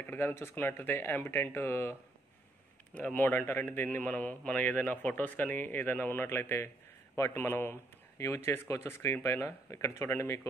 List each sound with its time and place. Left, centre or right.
0.0 s speech: left
2.9 s a man's voice: left
4.0 s a man's voice: centre; by 10.4 s left